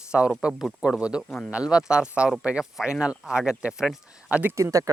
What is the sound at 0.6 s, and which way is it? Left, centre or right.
Speech, centre.